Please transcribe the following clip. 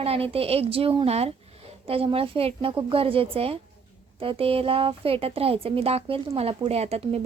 आणि ते एकजीव होणार, त्याच्यामुळे फेटणं खूप गरजेचं आहे. तर त्याला फेटत राहायचं. मी दाखवेल तुम्हाला पुढे, आता तुम्ही.